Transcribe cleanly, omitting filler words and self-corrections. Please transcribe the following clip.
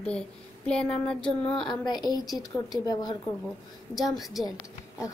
Plane আনার জন্য আমরা এই চিট কোডটি ব্যবহার করব, জাম্প জেট।